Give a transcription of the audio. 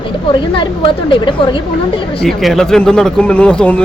അതിന്റെ പുറകെ ആരും പോകാത്തോണ്ട്, ഇവിടെ പുറകെ പോകുന്നുണ്ടല്ലോ പ്രശ്നം. ഈ കേരളത്തിൽ എന്തും നടക്കും എന്ന് തോന്നുന്നു.